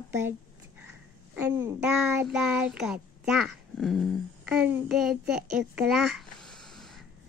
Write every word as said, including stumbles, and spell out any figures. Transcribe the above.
अंडा दाल कच्चा, अंडे से इकरा।